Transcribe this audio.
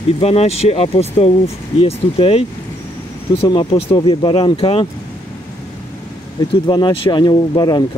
I 12 apostołów jest tutaj. Tu są apostołowie baranka. I tu 12 aniołów baranka.